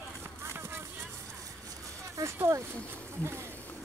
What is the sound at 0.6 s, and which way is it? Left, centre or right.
Vehicle, right.